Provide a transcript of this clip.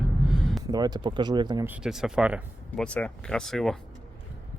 Давайте покажу, як на ньому світяться фари, бо це красиво.